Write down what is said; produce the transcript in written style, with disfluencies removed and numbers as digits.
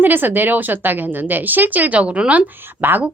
하늘에서 내려오셨다고 했는데 실질적으로는 마국.